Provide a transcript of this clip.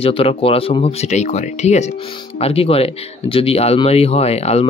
যতটা করা সম্ভব সেটাই করে, ঠিক আছে। আর কি করে, যদি আলমারি হয়, আলমারি।